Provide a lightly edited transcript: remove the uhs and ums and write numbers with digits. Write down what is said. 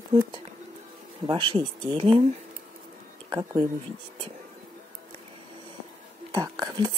Будет ваше изделие, как вы его видите. Так, в